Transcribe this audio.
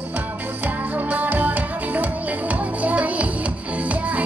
บ่าวผู้สาวมารอรับด้วยหัวใจ